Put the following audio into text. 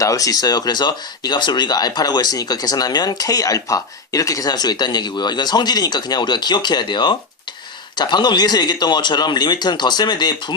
나올 수 있어요. 그래서 이 값을 우리가 알파라고 했으니까 계산하면 K 알파 이렇게 계산할 수가 있다는 얘기고요. 이건 성질이니까 그냥 우리가 기억해야 돼요. 자, 방금 위에서 얘기했던 것처럼 limit는 덧셈에 대해.